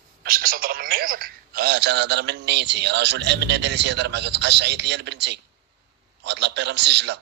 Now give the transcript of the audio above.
واش كتهضر من نيتك؟ آه، تنهضر من نيتي. رجل امن هذا اللي تيهضر معاك، تبقاش تعيط ليا لبنتي، وهاد l'appel راه مسجله.